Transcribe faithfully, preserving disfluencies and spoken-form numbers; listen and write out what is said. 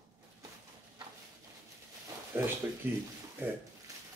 Esta aqui é.